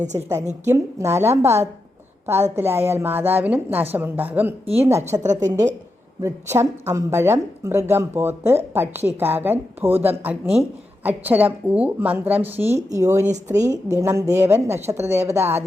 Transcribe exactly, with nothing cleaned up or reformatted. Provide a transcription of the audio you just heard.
തനിക്കും നാലാം പാ പാദത്തിലായാൽ മാതാവിനും നാശമുണ്ടാകും. ഈ നക്ഷത്രത്തിന്റെ വൃക്ഷം അമ്പഴം, മൃഗം പോത്ത്, പക്ഷി കാകൻ, ഭൂതം അഗ്നി, അക്ഷരം ഉ, മന്ത്രം ശി, യോനി സ്ത്രീ, ഗണം ദേവൻ, നക്ഷത്രദേവത ആദി.